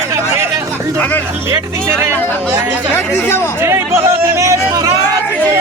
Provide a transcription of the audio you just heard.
జై బోలో గణేష్ మహారాజ్.